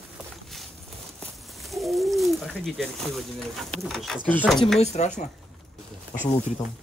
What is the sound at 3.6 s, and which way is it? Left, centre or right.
Speech, centre.